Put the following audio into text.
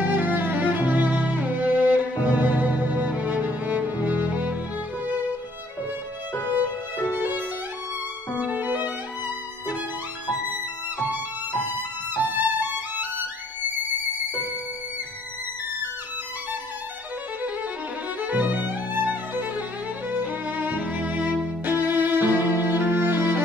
(no speech)